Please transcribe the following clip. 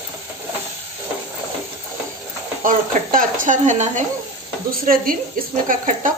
और खट्टा अच्छा रहना है। दूसरे दिन इसमें का खट्टा।